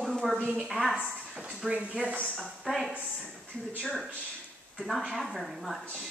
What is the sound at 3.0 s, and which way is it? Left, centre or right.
Speech, right.